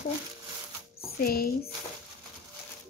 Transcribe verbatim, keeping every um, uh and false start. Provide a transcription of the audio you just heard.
Seis.